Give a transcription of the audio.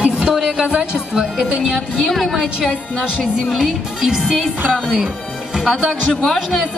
История казачества – это неотъемлемая часть нашей земли и всей страны, а также важная